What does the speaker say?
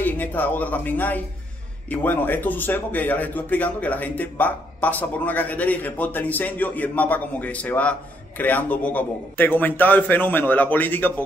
En esta otra también hay. Y bueno, esto sucede porque ya les estuve explicando que la gente va, pasa por una carretera y reporta el incendio y el mapa como que se va creando poco a poco. Te comentaba el fenómeno de la política.